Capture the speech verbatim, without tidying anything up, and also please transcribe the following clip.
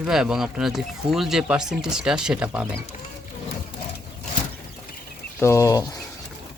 এবং আপনারা যে ফুল যে পার্সেন্টেজটা সেটা পাবেন। তো।